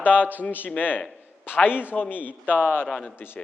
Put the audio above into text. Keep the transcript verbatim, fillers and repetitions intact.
바다 중심에 바위섬이 있다라는 뜻이에요.